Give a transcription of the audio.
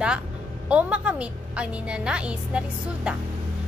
O makamit ang ninanais na resulta.